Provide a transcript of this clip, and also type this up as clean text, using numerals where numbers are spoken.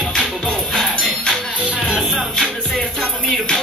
My people gon' hide me. I saw them tripping, say it's time for me to.